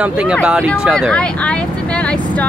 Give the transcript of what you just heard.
Something about each other. I have to admit, I stopped.